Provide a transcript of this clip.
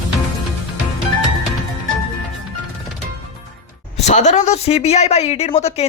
সাধারণত সিবিআই বা ইডির মতো।